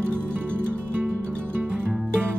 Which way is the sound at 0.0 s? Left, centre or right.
Left.